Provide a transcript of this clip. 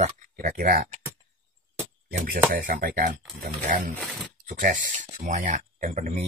Kira-kira yang bisa saya sampaikan, mudah-mudahan sukses semuanya dan pandemi.